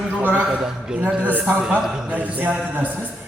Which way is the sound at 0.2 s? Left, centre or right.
Right.